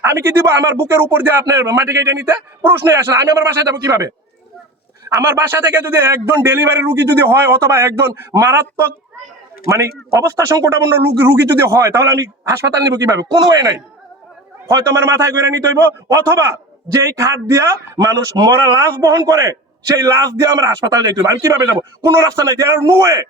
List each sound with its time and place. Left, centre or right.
0.0 s a man's voice: right
14.7 s a man's voice: right